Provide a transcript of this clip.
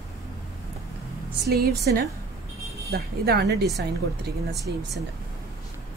സ്ലീവ്സിന് ഇതാണ് ഡിസൈൻ കൊടുത്തിരിക്കുന്നത് സ്ലീവ്സിന്റെ.